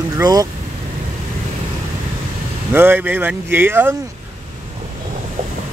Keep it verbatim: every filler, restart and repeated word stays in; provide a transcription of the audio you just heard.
Ruột, người bị bệnh dị ứng.